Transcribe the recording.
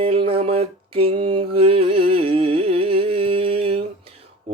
நமக்கிங்கு.